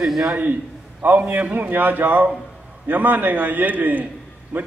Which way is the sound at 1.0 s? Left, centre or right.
Right.